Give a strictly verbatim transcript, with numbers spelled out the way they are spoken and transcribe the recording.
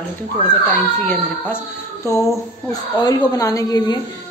लेती हूँ, थोड़ा सा टाइम फ्री है मेरे पास। तो उस ऑयल को बनाने के लिए।